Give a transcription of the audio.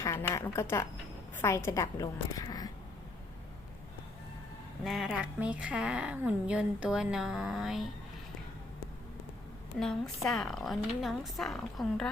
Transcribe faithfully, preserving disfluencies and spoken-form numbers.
ถานะมันก็จะไฟจะดับลงนะคะ น่ารักไหมคะ หุ่นยนต์ตัวน้อย น้องสาว อันนี้น้องสาวของเรา